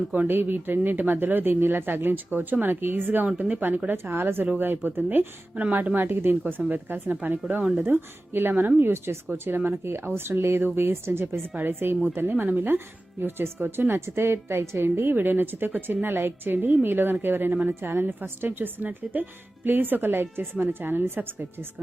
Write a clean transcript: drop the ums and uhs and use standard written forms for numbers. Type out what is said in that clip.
అనుకోండి, వీటన్నింటి మధ్యలో దీన్ని ఇలా తగిలించుకోవచ్చు. మనకి ఈజీగా ఉంటుంది, పని కూడా చాలా సులువుగా అయిపోతుంది. మనం మాటి మాటికి దీనికోసం వెతకాల్సిన పని కూడా ఉండదు. ఇలా మనం యూజ్ చేసుకోవచ్చు. ఇలా మనకి అవసరం లేదు, వేస్ట్ అని చెప్పేసి పడేసే ఈ మూతల్ని మనం ఇలా యూజ్ చేసుకోవచ్చు. నచ్చితే ట్రై చేయండి. వీడియో నచ్చితే ఒక చిన్న లైక్ చేయండి. మీలో కనుక ఎవరైనా మన ఛానల్ని ఫస్ట్ టైం చూస్తున్నట్లయితే ప్లీజ్ ఒక లైక్ చేసి మన ఛానల్ని సబ్స్క్రైబ్ చేసుకోండి.